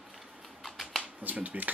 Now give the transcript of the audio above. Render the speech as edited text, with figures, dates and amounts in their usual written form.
That's meant to be a